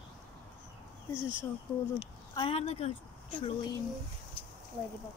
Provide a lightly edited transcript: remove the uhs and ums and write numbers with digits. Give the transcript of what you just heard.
This is so cool. I had like a trillion ladybug.